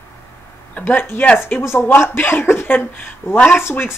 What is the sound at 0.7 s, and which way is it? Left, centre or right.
Speech, left.